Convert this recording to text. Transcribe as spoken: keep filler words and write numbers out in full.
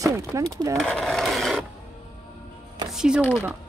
Avec plein de couleurs. six euros vingt.